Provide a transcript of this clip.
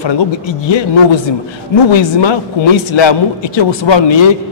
Ahubwo igihe ni ubuzima, n'ubuzima ku muyisilamu icyo busobanuye.